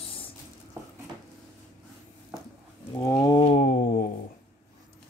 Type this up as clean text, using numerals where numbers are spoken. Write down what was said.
Wow.